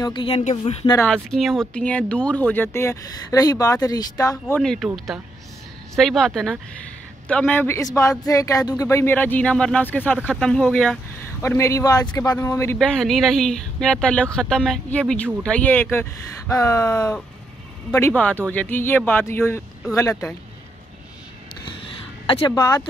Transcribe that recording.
की यानी कि नाराज़गियाँ होती हैं, दूर हो जाते हैं। रही बात रिश्ता, वो नहीं टूटता, सही बात है ना। तो अब मैं इस बात से कह दूं कि भाई मेरा जीना मरना उसके साथ ख़त्म हो गया और मेरी बात के बाद में वो मेरी बहन ही रही, मेरा ताल्लुक़ ख़त्म है, ये भी झूठ है, ये एक बड़ी बात हो जाती है, ये बात जो गलत है। अच्छा, बात।